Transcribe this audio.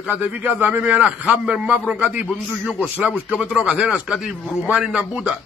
Κατεβήκα δαμέ με ένα Χάμερ μαύρο, κάτι που τους Ιουγκοσλάβους, 2 μέτρα ο καθένας, κάτι Ρουμάνοι να μπούτα.